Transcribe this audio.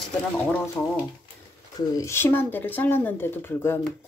들은 얼어서 그 심한 데를 잘랐는데도 불구하고.